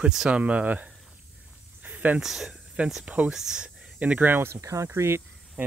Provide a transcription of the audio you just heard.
Put some fence posts in the ground with some concrete.